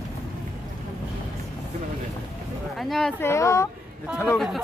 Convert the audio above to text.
안녕하세요. 잘 나오게.